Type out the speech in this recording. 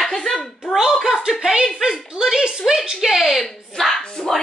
Because I'm broke after paying for his bloody Switch games. That's what